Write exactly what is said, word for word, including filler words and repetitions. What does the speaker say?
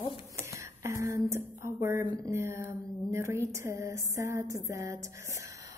And our um, narrator said that.